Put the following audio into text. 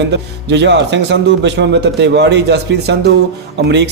Jujhar Singh Sandhu, Vishwamitra Tiwari, Jaspreet Sandhu, Amrik.